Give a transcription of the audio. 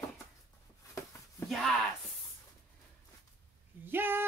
Yes! Yes!